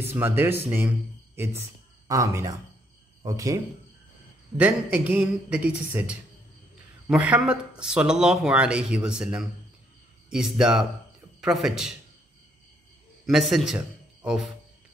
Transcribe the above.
His mother's name, it's Amina. Okay. Then again the teacher said, Muhammad sallallahu alaihi wasallam is the prophet, messenger of